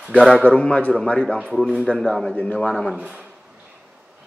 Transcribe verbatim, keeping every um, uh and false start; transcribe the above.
Garaagarummaa jiru mariidhaan furuun hin danda'ama jennee waan amannuuf.